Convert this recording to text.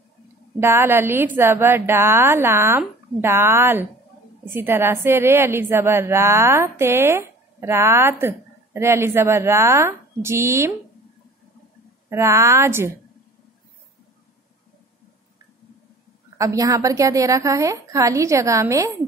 डाल अलिफ ज़बर डा लाम डाल। इसी तरह से रे अलिफ ज़बर रा ते रात, रे अलिफ ज़बर रा जीम राज। अब यहाँ पर क्या दे रखा है, खाली जगह में।